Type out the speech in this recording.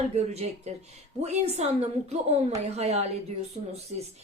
Görecektir. Bu insanla mutlu olmayı hayal ediyorsunuz siz.